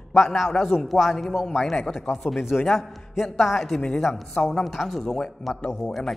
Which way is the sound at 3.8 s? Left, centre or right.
Centre.